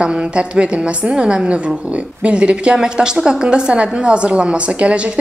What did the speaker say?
Tərtib edilməsinin önəmini vurğulayıb. Bildirib ki, əməkdaşlıq haqqında sənədin hazırlanması gələcəkdə